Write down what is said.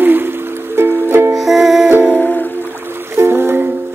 Prepared for.